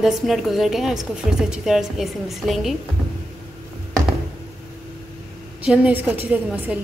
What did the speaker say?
10 minute गुजर गए हैं, इसको फिर से अच्छी तरह से ऐसे मसलेंगे। जब हमने इसको अच्छी तरह से मसल।